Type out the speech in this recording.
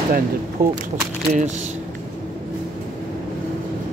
Standard pork sausages.